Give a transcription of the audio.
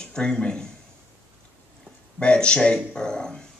Extremely bad shape.